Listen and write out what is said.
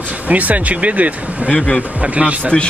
Ниссанчик бегает? Бегает. Отлично. 15 тысяч.